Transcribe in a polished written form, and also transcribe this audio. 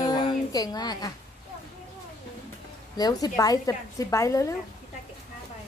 งเก่งมากอ่ะ เร็ว10ใบ10ใบเร็ว พี่ตาเก็บ5ใบ